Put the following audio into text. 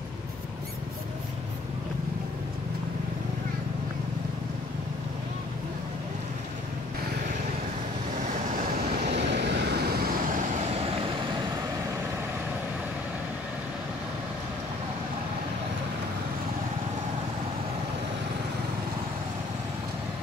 (no speech)